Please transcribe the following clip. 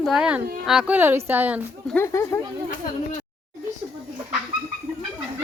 আয়ান আ কইরা রইছে আয়ান।